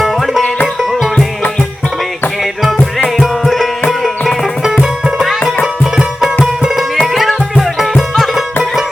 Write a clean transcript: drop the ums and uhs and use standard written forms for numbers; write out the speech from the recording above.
মনের ঘোরে মেঘের উপরে ওড়ে। মেঘের উপরে ওড়ে, বাহ।